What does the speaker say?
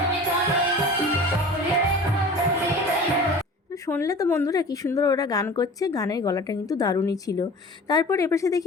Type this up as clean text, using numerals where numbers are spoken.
তো শুনলে তো বন্ধুরা কি সুন্দর ওরা গান করছে, গানের গলাটা কিন্তু দারুণই ছিল। তারপর এপাশে দেখি।